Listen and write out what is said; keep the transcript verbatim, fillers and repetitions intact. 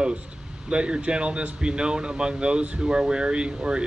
Let your gentleness be known among those who are weary or